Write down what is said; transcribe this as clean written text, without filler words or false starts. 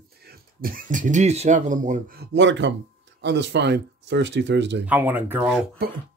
D Shaff in the morning. More to come on this fine Thirsty Thursday. I want to grow.